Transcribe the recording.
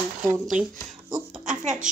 Coldly. Oop, I forgot to